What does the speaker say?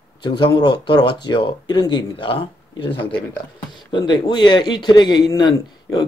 정상으로 돌아왔지요. 이런 게입니다. 이런 상태입니다. 그런데 위에 1트랙에 있는